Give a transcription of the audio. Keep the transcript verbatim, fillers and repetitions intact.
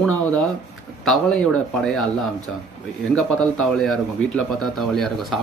மூணாவதாக தவளையோட படையை அல்லாஹ் அமிச்சான். எங்கே பார்த்தாலும் தவளையாக இருக்கும், வீட்டில் பார்த்தா தவளையாக இருக்கும்.